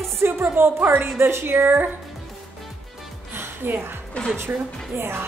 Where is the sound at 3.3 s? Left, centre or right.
Right.